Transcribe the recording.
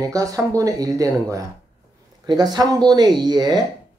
그러니까 3분의 1 되는 거야. 그러니까 3분의 2에.